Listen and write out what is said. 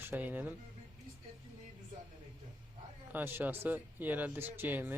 Aşağı inelim. Aşağısı yerel disk C mi?